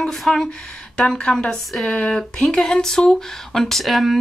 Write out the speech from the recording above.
Angefangen, dann kam das Pinke hinzu und